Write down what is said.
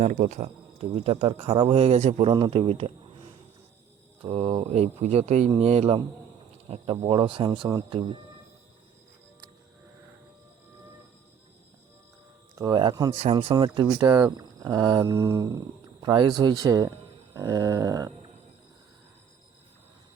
কথা। টিভিটা তার খারাপ হয়ে গেছে, পুরনো টিভিটা। তো এই পুজোতেই নিয়ে এলাম একটা বড় স্যামসাংয়ের টিভি। তো এখন স্যামসাংয়ের টিভিটা প্রাইস হয়েছে।